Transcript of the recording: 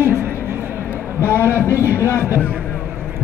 بە ئاراستەیەکی خراپ.